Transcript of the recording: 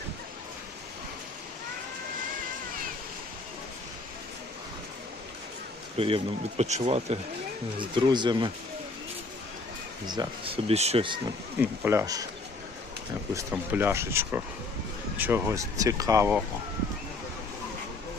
Приємно відпочивати з друзями, взяти собі щось на пляж, якусь там пляшечку чогось цікавого.